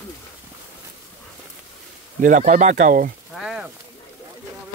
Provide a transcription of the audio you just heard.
¿De la cual vaca vos?